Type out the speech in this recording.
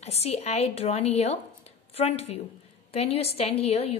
See, I drawn here front view. When you stand here, you